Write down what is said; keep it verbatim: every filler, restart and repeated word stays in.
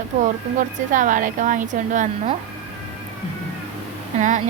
പോർക്കും കുറച്ച് സവാളയൊക്കെ വാങ്ങിച്ചുകൊണ്ട് വന്നു. അങ്ങനെ.